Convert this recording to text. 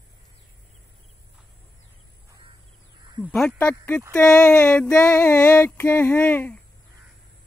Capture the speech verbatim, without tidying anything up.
भटकते देखे हैं।